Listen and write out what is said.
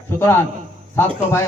সুতরাং ছাত্র ভাই।